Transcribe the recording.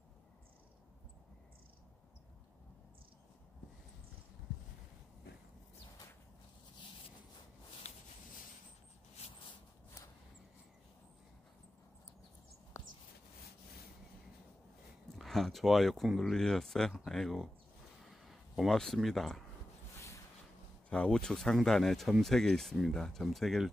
아, 좋아요 쿵 누르셨어요? 아이고, 고맙습니다. 자, 우측 상단에 점 3개 있습니다. 점 3개를.